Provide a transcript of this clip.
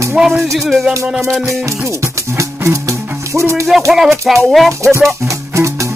Ŋɔm n zigre za nɔna ma ne zu. Furmi ze kola ta wɔ kodo.